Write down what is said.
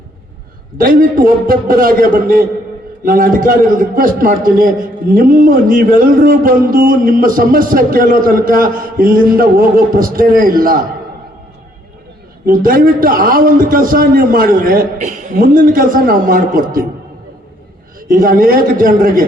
ದಯವಿಟ್ಟು ಒಬ್ಬೊಬ್ಬರಾಗೆ ಬನ್ನಿ. ನಾನು ಅಧಿಕಾರಿಗಳು ರಿಕ್ವೆಸ್ಟ್ ಮಾಡ್ತೀನಿ, ನೀವೆಲ್ಲರೂ ಬಂದು ನಿಮ್ಮ ಸಮಸ್ಯೆ ಕೇಳೋ ತನಕ ಇಲ್ಲಿಂದ ಹೋಗೋ ಪ್ರಶ್ನೆನೇ ಇಲ್ಲ. ನೀವು ದಯವಿಟ್ಟು ಆ ಒಂದು ಕೆಲಸ ನೀವು ಮಾಡಿದ್ರೆ ಮುಂದಿನ ಕೆಲಸ ನಾವು ಮಾಡಿಕೊಡ್ತೀವಿ. ಈಗ ಅನೇಕ ಜನರಿಗೆ.